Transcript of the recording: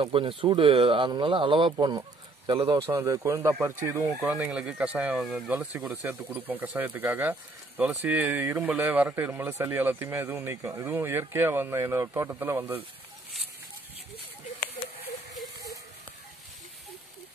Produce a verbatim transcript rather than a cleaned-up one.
கொஞ்சம் சூடு, அதனால அளவாக போடணும். ஜலதோஷம் அது கொழுந்தா பறித்து இதுவும் குழந்தைங்களுக்கு கஷாயம் துளசி கூட சேர்த்து கொடுப்போம் கஷாயத்துக்காக. துளசி இருமல், வறட்டு இருமல், சளி எல்லாத்தையுமே இதுவும் நீக்கும். இதுவும் இயற்கையாக வந்த என்னோட தோட்டத்தில் வந்தது.